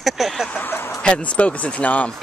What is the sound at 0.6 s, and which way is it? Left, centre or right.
Speech, left.